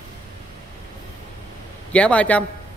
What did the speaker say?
Giá 300.